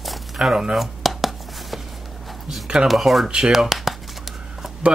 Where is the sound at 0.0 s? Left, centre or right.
Centre.